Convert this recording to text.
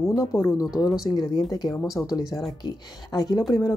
Uno por uno todos los ingredientes que vamos a utilizar aquí. Aquí lo primero